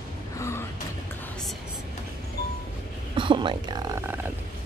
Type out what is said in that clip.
Oh, the glasses. Oh my god.